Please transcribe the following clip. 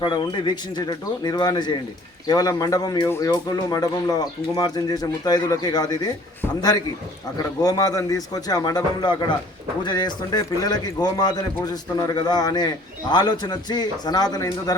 అక్కడ ఉండి వీక్షించేటట్టు నిర్వహణ చేయండి. కేవలం మండపం యువకులు మండపంలో కుంకుమార్చన చేసే ముత్తైదులకే కాదు, ఇది అందరికీ. అక్కడ గోమాతను తీసుకొచ్చి ఆ మండపంలో అక్కడ పూజ చేస్తుంటే పిల్లలకి గోమాతని పూజిస్తున్నారు కదా అనే ఆలోచన వచ్చి సనాతన హిందూ ధర్మం.